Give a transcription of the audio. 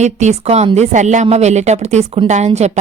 ఇది తీసుకో అంది. సర్లే అమ్మ వెళ్ళేటప్పుడు తీసుకుంటానని చెప్పాను.